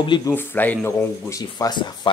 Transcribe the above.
Mobili dun fila ye ɲɔgɔn gosi face à face.